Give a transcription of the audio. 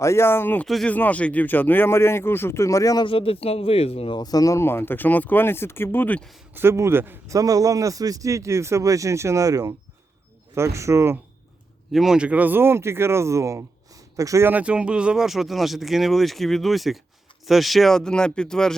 А я, ну, хтось із наших дівчат. Ну, я Мар'яні кажу, що хтось. Мар'яна вже десь визвонила, все нормально. Так що маскувальні сітки будуть, все буде. Саме головне свистіть, і все буде чинчинарем. Так що, Дімончик, разом, тільки разом. Так що я на цьому буду завершувати наш такий невеличкий відосик. Це ще одне підтвердження.